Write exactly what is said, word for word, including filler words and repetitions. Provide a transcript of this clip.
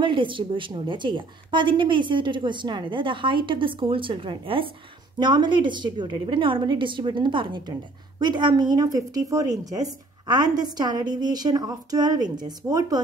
ഡിസ്ട്രിബ്യൂഷനിലൂടെ ചെയ്യുക. അപ്പോൾ അതിന്റെ ബേസ് ചെയ്തിട്ടൊരു ക്വസ്റ്റൻ ആണിത്. The height of the school children is normally distributed, ഇവിടെ നോർമലി ഡിസ്ട്രിബ്യൂട്ടഡ് എന്ന് പറഞ്ഞിട്ടുണ്ട്, with a mean of fifty four inches and the standard deviation of twelve inches. What?